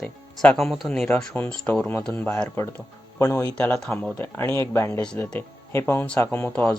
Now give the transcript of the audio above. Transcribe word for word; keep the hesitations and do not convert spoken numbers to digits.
साकामोतो निराश होऊन स्टोअरमधून बाहेर पडतो, पण ओई त्याला थांबवते आणि एक बँडेज देते. हे पाहून साकामोतो.